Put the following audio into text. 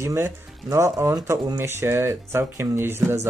Widzimy, no on to umie się całkiem nieźle.